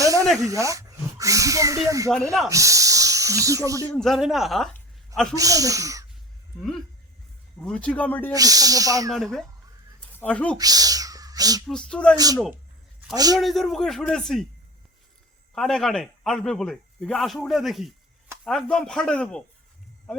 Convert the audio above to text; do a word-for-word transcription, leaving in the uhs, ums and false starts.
না নাকি? হ্যাঁ, রুচি কমেডিয়ান জানে না, রুচি কমেডিয়ান জানে না। হ্যাঁ, আসুক না দেখি। হুম, রুচি কমেডিয়ানের সঙ্গে পাঙ্গা নেবে, আসুক, আমি প্রস্তুত। এই জন্য আমিও নিজের মুখে শুনেছি কানে কানে আসবে বলে। দেখি আসুক না দেখি, একদম ফাটে দেবো।